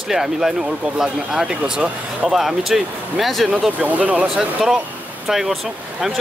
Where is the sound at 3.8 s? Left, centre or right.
Right.